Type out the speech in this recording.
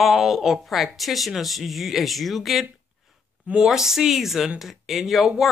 All or practitioners, as you get more seasoned in your work.